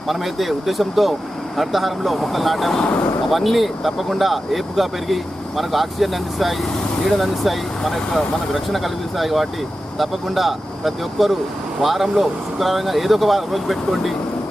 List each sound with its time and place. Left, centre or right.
0.1 s speech: centre